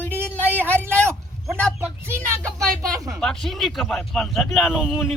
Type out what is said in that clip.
બીડી લાઈ હારી લાયો, પણ આ પક્ષી ના કપાય પાછા. પક્ષી નહીં કપાય, પણ ઝઘડાનું મું.